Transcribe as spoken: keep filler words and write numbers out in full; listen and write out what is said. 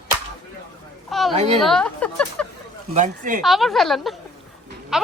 আল্লাহ। ভাঙছে। আবার ফেলেন।